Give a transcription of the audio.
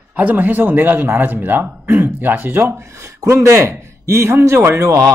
하지만 해석은 네 가지로 나눠집니다. 이거 아시죠? 그런데 이 현재 완료와